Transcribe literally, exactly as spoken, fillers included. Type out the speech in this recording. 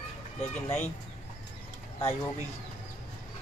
लेकिन नहीं, आज वो भी।